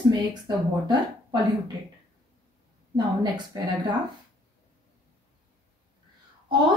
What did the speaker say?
Makes the water polluted. Now next paragraph. All